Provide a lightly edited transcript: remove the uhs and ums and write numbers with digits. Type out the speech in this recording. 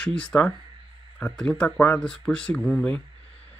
tá? A 30 quadros por segundo, hein?